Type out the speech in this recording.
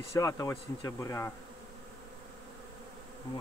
10 сентября.